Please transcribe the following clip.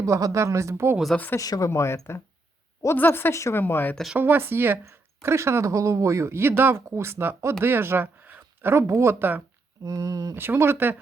Благодарність Богу за все, що ви маєте. От за все, що ви маєте, що у вас є криша над головою, їда вкусна, одежа, робота, що ви можете.